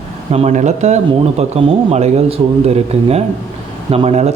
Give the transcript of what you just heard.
நம்ம நிலத்தை 3 பக்கமும் மலைகள் சூழ்ந்து இருக்குங்க. நம்ம நில.